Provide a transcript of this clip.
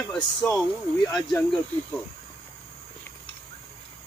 A song, "We Are Jungle People."